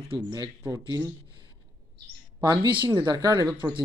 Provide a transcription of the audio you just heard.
To make protein. ꯄꯥꯝꯕꯤꯁꯤꯡꯅ ꯗꯔꯀꯥꯔ ꯂꯩꯕ ꯄ꯭ꯔꯣꯇꯤꯟ।